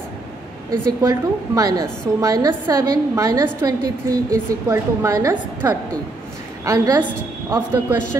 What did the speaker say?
Is equal to minus. So minus 7 minus 23 is equal to minus 30. And rest of the question.